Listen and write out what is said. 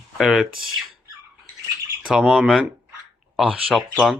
Evet. Tamamen ahşaptan.